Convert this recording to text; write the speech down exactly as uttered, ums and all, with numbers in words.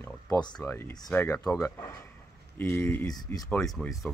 Od posla i svega toga. I is, ispali smo iz tog.